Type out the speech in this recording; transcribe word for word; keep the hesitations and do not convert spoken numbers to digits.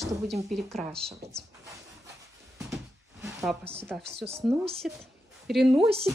Что будем перекрашивать. Папа сюда все сносит, переносит.